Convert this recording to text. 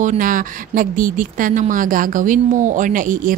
Na nagdidikta ng mga gagawin mo or naiirita.